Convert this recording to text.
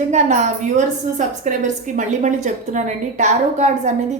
నిజంగా నా వ్యూవర్స్, సబ్స్క్రైబర్స్కి మళ్ళీ మళ్ళీ చెప్తున్నానండి, టారో కార్డ్స్ అనేది.